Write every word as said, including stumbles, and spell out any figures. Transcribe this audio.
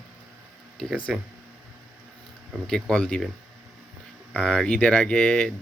ঠিক আছে, আমাকে কল দিবেন। আর ঈদের আগে।